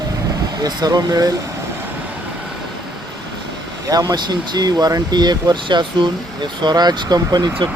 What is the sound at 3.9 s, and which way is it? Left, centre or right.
Speech, right.